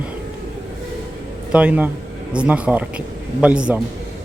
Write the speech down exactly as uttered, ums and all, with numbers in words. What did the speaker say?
Тайна знахарки. Бальзам.